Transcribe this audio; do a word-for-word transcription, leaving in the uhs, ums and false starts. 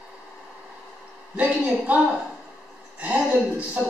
لكن يبقى هذا السبق.